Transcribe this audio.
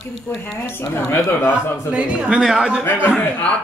भी कोई है ऐसी? मैं तो डॉक्टर साहब से नहीं, आज नहीं, आप।